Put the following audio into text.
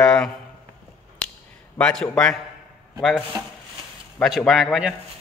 3 triệu 3 các bác ơi. 3 triệu 3 các bác nhé.